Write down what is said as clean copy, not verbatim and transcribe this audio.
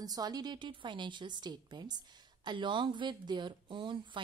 Consolidated financial statements along with their own.